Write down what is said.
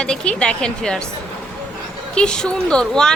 দেখি, দেখেন ভিউয়ার্স কি সুন্দর।